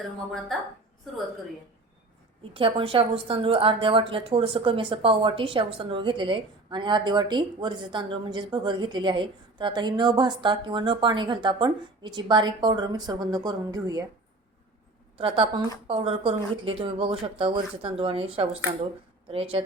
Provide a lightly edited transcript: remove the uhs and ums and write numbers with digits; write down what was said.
तर मग आपण आता सुरुवात करूया. इथे आपण शाबूस तांदूळ अर्ध्या वाटीला थोडंसं कमी असं पाव वाटी शाबूस तांदूळ घेतलेले आहे आणि अर्धी वाटी वरचे तांदूळ म्हणजेच भगर घेतलेली आहे. तर आता ही न भाजता किंवा न पाणी घालता आपण याची बारीक पावडर मिक्सरबंद करून घेऊया. तर आता आपण पावडर करून घेतली, तुम्ही बघू शकता वरचे तांदूळ आणि शाबूस तांदूळ. तर याच्यात.